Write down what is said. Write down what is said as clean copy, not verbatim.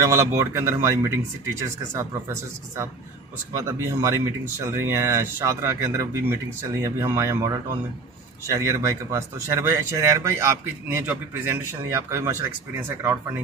वाला बोर्ड के अंदर हमारी मीटिंग थी टीचर्स के साथ, प्रोफेसर्स के साथ। उसके बाद अभी हमारी मीटिंग्स चल रही हैं शाहदरा के अंदर भी मीटिंग्स चल रही हैं। अभी हम आए हैं मॉडल टाउन में शहरियार भाई के पास। तो शहरियार भाई, आपकी ने जो अभी प्रेजेंटेशन ली, आपका भी माशाअल्लाह एक्सपीरियंस है क्राउड फंडिंग।